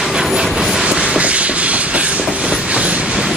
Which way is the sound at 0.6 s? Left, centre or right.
Centre.